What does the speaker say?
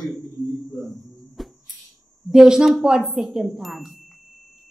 Deus não pode ser tentado.